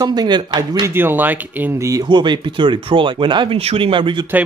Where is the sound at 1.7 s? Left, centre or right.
Right.